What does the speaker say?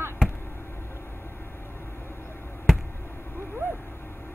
Woohoo!